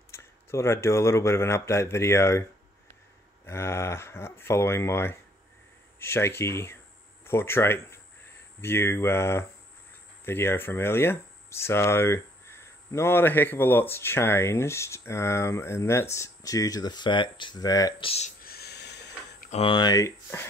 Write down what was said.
Thought I'd do a little bit of an update video following my shaky portrait view video from earlier. So not a heck of a lot's changed, and that's due to the fact that I